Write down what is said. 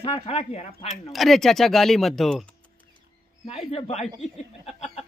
सार खड़ा किया ना फाड़। अरे चाचा गाली मत दो। नहीं बे भाई।